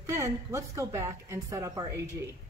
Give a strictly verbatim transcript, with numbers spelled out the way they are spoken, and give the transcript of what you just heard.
Then let's go back and set up our A G.